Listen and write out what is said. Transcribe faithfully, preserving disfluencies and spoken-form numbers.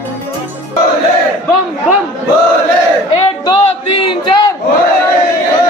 बम बम बोले, एक दो तीन चार।